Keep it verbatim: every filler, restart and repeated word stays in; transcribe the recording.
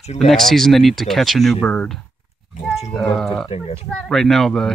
The next season they need to catch a new bird. Uh, right now the